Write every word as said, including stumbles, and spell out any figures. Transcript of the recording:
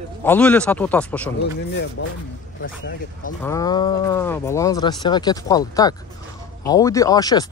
Алып эле сатып атасызбы ошондо? Бул неме, балам Россияга кетип калды. А, балаңыз Россияга кетип калды. Так, Audi A шесть.